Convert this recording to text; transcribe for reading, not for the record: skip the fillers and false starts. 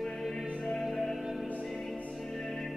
Exaltatus in.